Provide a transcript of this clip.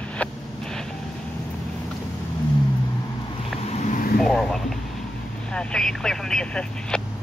411. Sir, you clear from the assist?